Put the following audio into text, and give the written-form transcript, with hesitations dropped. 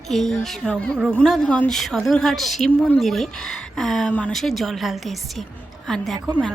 এই রঘুনাথগঞ্জ সদরঘাট শিব মন্দিরে মানুষের জল ঢালতে এসছে। আর দেখো মেলা।